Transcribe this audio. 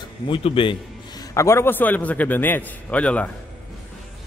Muito bem. Agora você olha para essa caminhonete, olha lá.